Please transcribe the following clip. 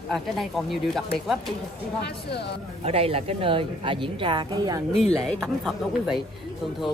Trên đây còn nhiều điều đặc biệt lắm, đi thôi. Ở đây là cái nơi diễn ra cái nghi lễ tắm Phật đó quý vị. Thường thường.